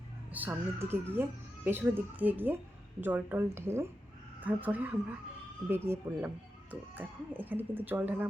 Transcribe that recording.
সামনের দিকে গিয়ে পেছনের দিক দিয়ে গিয়ে জল টল ঢেলে তারপরে আমরা বেরিয়ে পড়লাম। তো দেখো এখানে কিন্তু জল ঢালা।